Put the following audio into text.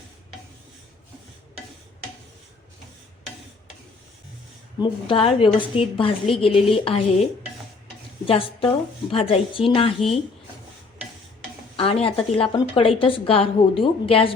मूगडाळ व्यवस्थित भाजली गेलेली आहे, जास्त भाजायची नाही. आणि आता तिला आपण कढईतच गार होऊ देऊ. गॅस.